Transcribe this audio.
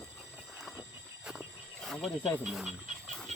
เอาบ่ได้ใส่สมุน